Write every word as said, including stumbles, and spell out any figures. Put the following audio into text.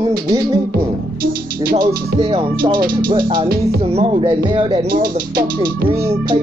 With me? Mm. This hoe's for sale, I'm sorry, but I need some more. That mail, that motherfucking green paper.